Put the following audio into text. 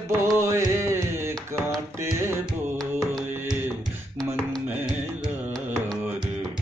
बोए कांटे बोए, मन मैला और।